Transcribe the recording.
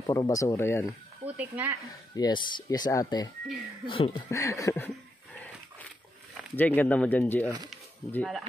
Puro basura yan. Putik nga. Yes. Yes, ate. Jay, ganda mo dyan, G. Oh. G. Wala.